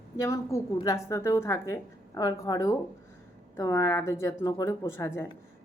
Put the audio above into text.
যেমন কুকুর রাস্তাতেও থাকে, আবার ঘরেও তোমার আদর যত্ন করে পোষা যায়।